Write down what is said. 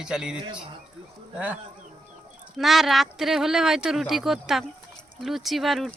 চালিয়ে দিচ্ছি। হ্যাঁ। না, রাত্রে হলে হয়তো রুটি করতাম, লুচি বা রুটি।